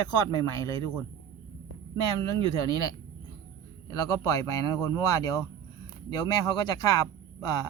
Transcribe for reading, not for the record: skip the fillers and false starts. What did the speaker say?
คลอดใหม่ๆเลยทุกคน แม่มันต้องอยู่แถวนี้แหละ เดี๋ยวเราก็ปล่อยไปนะทุกคนเพราะว่าเดี๋ยวแม่เขาก็จะคาบ